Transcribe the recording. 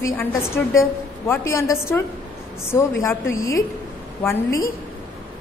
We understood what you understood. So we have to eat only.